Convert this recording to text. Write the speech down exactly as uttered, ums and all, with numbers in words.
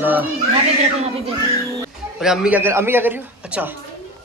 और अम्मी क्या कर अम्मी क्या कर रही हो? अच्छा।